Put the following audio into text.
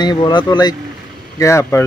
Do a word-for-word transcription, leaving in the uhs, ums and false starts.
नहीं बोला तो लाइक गया। पर।